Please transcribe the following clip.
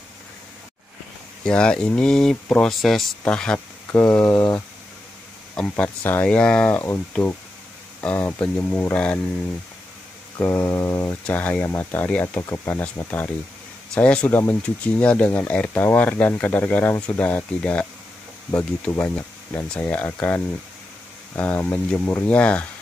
Ya, ini proses tahap ke-4 saya untuk penjemuran ke cahaya matahari atau ke panas matahari. Saya sudah mencucinya dengan air tawar dan kadar garam sudah tidak begitu banyak, dan saya akan menjemurnya.